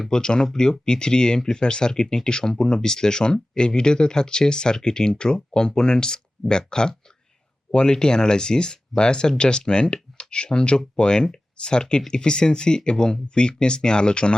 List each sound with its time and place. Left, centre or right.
0.1 s speech: left